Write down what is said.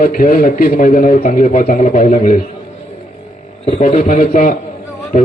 खेळ नक्कीच मैदानावर चांगला पाहायला मिळेल. तर क्वार्टर फायनलचा.